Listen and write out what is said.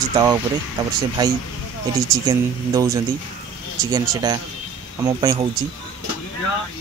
ତାୱା ଉପରେ। ତାପରେ ସେ ଭାଇ ଏଠି ଚିକେନ୍ ଦେଉଛନ୍ତି। ଚିକେନ୍ ସେଟା ଆମ ପାଇଁ ହେଉଛି।